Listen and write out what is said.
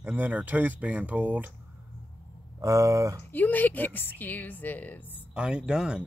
And then her tooth being pulled. You make excuses. I ain't done.